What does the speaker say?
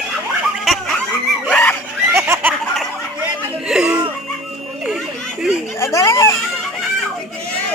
Ano?